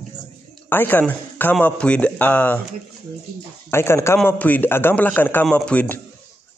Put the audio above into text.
A gambler can come up with.